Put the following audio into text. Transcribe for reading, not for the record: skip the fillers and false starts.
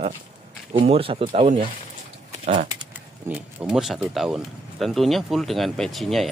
Umur 1 tahun ya. Nah, ini umur 1 tahun. Tentunya full dengan pecinya ya.